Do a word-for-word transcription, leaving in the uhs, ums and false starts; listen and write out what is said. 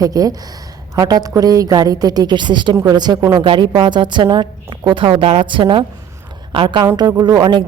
থেকে হঠাৎ করেই গাড়িতে টিকিট সিস্টেম করেছে, কোনো গাড়ি পাওয়া যাচ্ছে না, কোথাও দাঁড়াচ্ছে না, আর কাউন্টারগুলো অনেক।